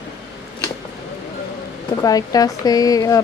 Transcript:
তারপর আরেকটা আছে।